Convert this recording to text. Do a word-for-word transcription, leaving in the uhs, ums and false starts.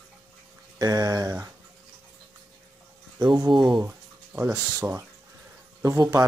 É... Eu vou... Olha só. Eu vou parar.